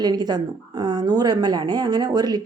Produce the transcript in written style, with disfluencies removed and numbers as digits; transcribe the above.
എനിക്ക് തന്നു. 100 ml ആണേ. അങ്ങനെ 1 ലിറ്റർ.